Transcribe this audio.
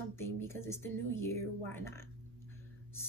Something because it's the new year, why not?